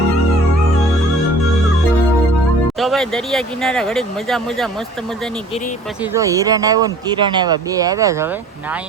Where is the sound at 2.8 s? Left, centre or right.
Centre.